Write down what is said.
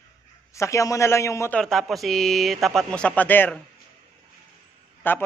Sakyan mo na lang yung motor tapos itapat mo sa pader. Tapos